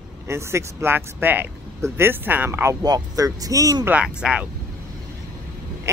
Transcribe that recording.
and 6 blocks back. But this time I walked 13 blocks out.